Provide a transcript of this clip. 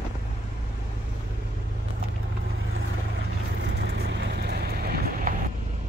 (no speech)